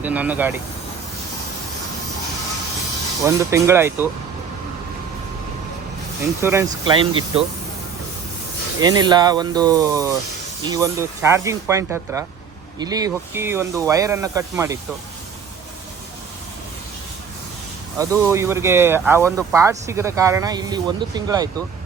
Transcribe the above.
ಇದು ನನ್ನ ಗಾಡಿ. ಒಂದು ತಿಂಗಳಾಯಿತು ಇನ್ಶೂರೆನ್ಸ್ ಕ್ಲೈಮ್ಗಿಟ್ಟು. ಏನಿಲ್ಲ, ಈ ಒಂದು ಚಾರ್ಜಿಂಗ್ ಪಾಯಿಂಟ್ ಹತ್ರ ಇಲಿ ಹೊಕ್ಕಿ ಒಂದು ವೈರನ್ನು ಕಟ್ ಮಾಡಿತ್ತು. ಅದು ಇವರಿಗೆ ಆ ಒಂದು ಪಾರ್ಟ್ಸ್ ಸಿಗದ ಕಾರಣ ಇಲ್ಲಿ ಒಂದು ತಿಂಗಳಾಯಿತು.